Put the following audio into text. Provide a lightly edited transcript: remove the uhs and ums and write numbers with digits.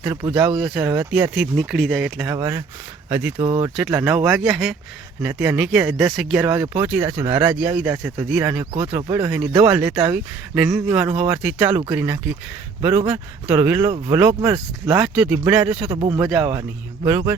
રાધનપુર જવું છે. હવે અત્યારથી જ નીકળી જાય એટલે સવારે હજી તો કેટલા 9 વાગ્યા છે અને અત્યારે નીકળ્યા, 10-11 વાગે પહોંચી જશે ને હરાજી આવી જશે. તો જીરાને કોથળો પડ્યો છે, એની દવા લેતા આવી અને નીંદવાનું સવારથી ચાલુ કરી નાખી, બરોબર. તો વ્લોગમાં લાસ્ટ સુધી બન્યા રહેશો તો બહુ મજા આવવાની છે, બરોબર.